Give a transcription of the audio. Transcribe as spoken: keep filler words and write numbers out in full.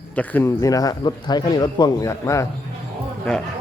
จะขึ้นนี่นะฮะรถไถคันนี้รถพ่วงเนี่ยมา เนี่ย